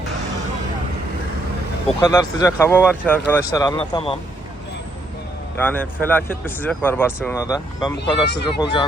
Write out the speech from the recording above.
O kadar sıcak hava var ki arkadaşlar, anlatamam. Yani felaket bir sıcak var Barcelona'da. Ben bu kadar sıcak olacağını